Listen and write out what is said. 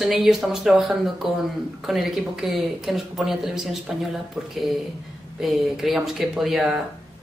En ello estamos trabajando con el equipo que nos proponía Televisión Española porque creíamos que podía